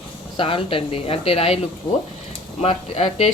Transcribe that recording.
Salt అండి, అంటే రాయలుప్పు. మా టేస్ట్.